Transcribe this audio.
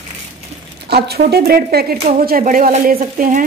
आप छोटे bread packet का हो चाहे बड़े वाला ले सकते हैं।